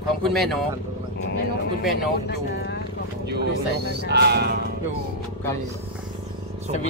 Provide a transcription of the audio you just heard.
ของคุณแม่นก คุณแม่นกอยู่ อยู่ อยู่กับสวิ